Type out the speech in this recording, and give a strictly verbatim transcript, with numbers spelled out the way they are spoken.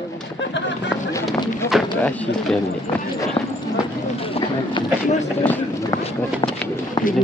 Tashi Delek.